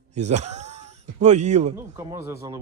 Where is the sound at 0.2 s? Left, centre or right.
Centre.